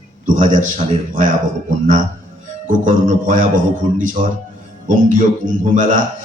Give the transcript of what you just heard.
2000 সালের ভয়াবহ বন্যা, গোকর্ণ ভয়াবহ ঘূর্ণিঝড়, বঙ্গীয় কুম্ভমেলা।